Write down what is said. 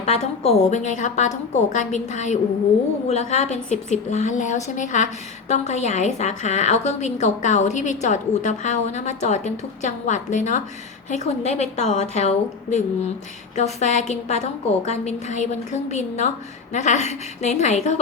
ปาท่องโก๋เป็นไงคะปาท่องโก๋การบินไทยโอ้โหมูลค่าเป็น10 10ล้านแล้วใช่ไหมคะ ต้องขยายสาขาเอาเครื่องบินเก่าๆที่ไปจอดอู่ตะเภานะมาจอดกันทุกจังหวัดเลยเนาะให้คนได้ไปต่อแถวดื่มกาแฟกินปาท่องโก๋การบินไทยบนเครื่องบินเนาะนะคะ ไหนๆก็